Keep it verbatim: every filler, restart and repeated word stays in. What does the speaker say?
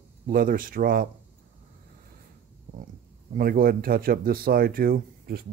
Leather strop. I'm gonna go ahead and touch up this side too. Just